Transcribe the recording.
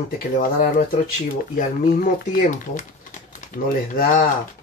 Que le va a dar a nuestro chivo y al mismo tiempo nos les da.